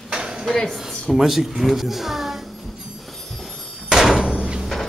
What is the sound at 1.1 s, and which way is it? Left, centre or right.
A child's voice, centre.